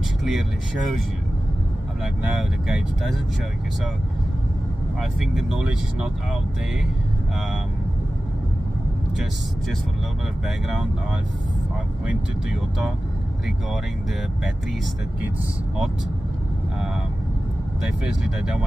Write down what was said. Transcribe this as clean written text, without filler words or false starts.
Clearly shows you. I'm like, no, the gauge doesn't show you. So I think the knowledge is not out there. Just for a little bit of background, I went to Toyota regarding the batteries that gets hot. They firstly, they don't